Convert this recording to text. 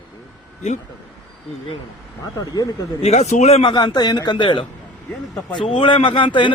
ಈಗ ಸೂಳೆ ಮಗ ಅಂತ ಏನಕ್ಕಂದ ಹೇಳು? ಸೂಳೆ ಮಗ ಅಂತ.